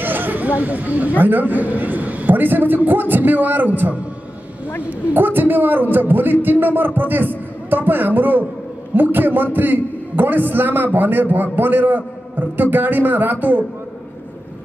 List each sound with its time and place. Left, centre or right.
0.0 s a man's voice: right